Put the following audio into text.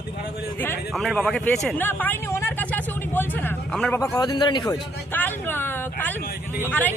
আপনার বাবাকে পেয়েছেন? না, পাইনি। ওনার কাছে আছে, উনি বলছে না। আপনার বাবা কতদিন ধরে নিখোঁজ? কাল 2:30।